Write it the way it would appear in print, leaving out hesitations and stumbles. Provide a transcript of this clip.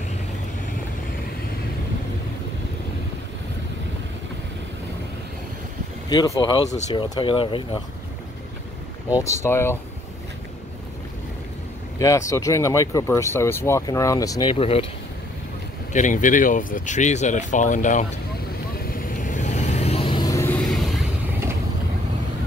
Beautiful houses here, I'll tell you that right now. Old style. Yeah, so during the microburst, I was walking around this neighborhood getting video of the trees that had fallen down.